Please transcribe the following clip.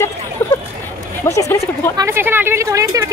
আমরা স্টেশনে আলটিমেটলি চলে এসেছি।